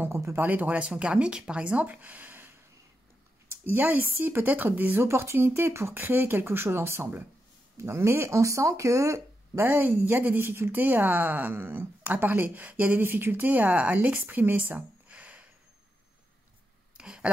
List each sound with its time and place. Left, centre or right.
0.0 s speech: right
0.5 s speech: centre; by 9.2 s right
9.6 s speech: right
16.9 s a sound: centre